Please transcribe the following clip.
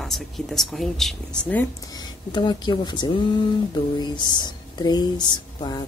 Aqui das correntinhas, né? Então, aqui eu vou fazer 1, 2, 3, 4.